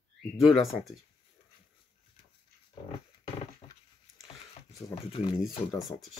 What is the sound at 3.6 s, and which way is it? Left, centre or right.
Patter, left.